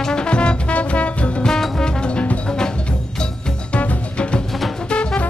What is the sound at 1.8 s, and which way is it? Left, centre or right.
Music, left.